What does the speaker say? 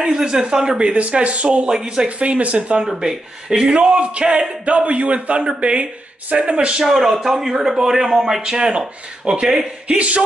He lives in Thunder Bay. This guy's so, like, he's like famous in Thunder Bay. If you know of Ken W in Thunder Bay, send him a shout out. Tell him you heard about him on my channel. Okay? He showed